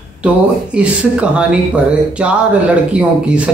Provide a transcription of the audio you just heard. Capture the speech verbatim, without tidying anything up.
तो इस कहानी पर चार लड़कियों की।